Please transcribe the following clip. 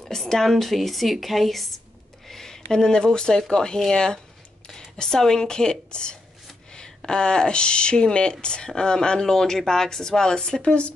A stand for your suitcase. And then they've also got here a sewing kit, a shoe mitt, and laundry bags, as well as slippers.